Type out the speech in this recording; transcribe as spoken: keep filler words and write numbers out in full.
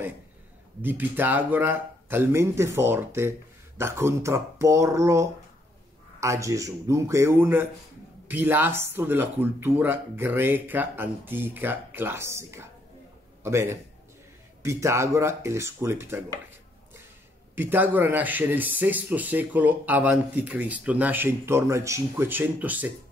Di Pitagora talmente forte da contrapporlo a Gesù. Dunque è un pilastro della cultura greca antica classica. Va bene? Pitagora e le scuole pitagoriche. Pitagora nasce nel sesto secolo avanti Cristo, nasce intorno al cinquecentosettanta.